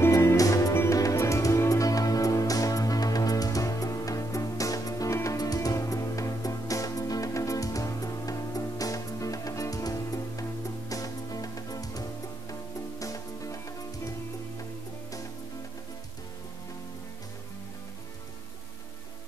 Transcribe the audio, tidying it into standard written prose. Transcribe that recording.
(no speech)